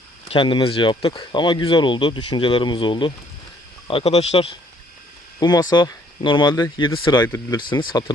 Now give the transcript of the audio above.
Kendimizce yaptık ama güzel oldu. Düşüncelerimiz oldu. Arkadaşlar, bu masa normalde 7 sıraydı bilirsiniz.